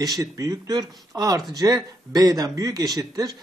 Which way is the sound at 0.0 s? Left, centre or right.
Right.